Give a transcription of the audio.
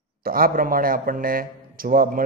તો આ પ્રમાણે આપણને જવાબ મળે.